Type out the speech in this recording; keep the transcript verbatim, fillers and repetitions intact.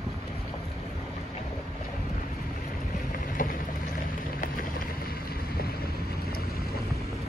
(no speech)